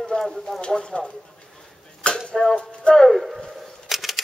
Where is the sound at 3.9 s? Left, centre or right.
Centre.